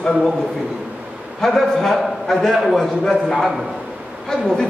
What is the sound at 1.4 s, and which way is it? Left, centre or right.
A man's voice, centre.